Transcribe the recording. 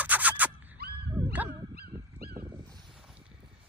Come.